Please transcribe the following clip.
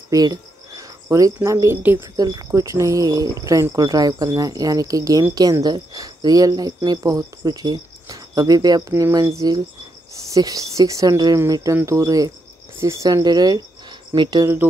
Speed. और इतना भी डिफ़िकल्ट कुछ नहीं है ट्रेन को ड्राइव करना, यानी कि गेम के अंदर रियल लाइफ में बहुत कुछ है। अभी भी अपनी मंजिल 600 मीटर दूर है, 600 मीटर दूर।